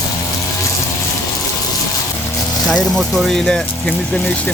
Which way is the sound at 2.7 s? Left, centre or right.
Centre.